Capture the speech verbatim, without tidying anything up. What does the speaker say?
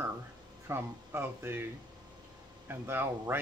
Come of thee, and thou